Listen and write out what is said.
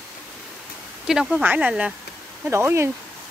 Chứ đâu có phải là nó đổ như.